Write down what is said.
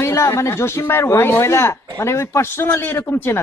মহিলা মানে জসিম ভাইয়ের ওই মহিলা। মানে ওই পার্সোনালি এরকম চেনা।